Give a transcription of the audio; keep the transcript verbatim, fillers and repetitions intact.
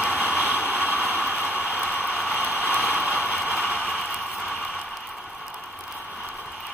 (no speech)